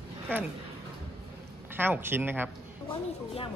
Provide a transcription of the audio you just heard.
ก็5-6ชิ้นนะครับ ว่ามีทุกอย่าง